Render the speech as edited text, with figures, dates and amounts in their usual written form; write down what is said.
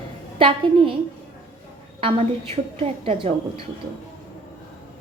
তাকে নিয়ে আমাদের ছোট্ট একটা জগৎ হতো।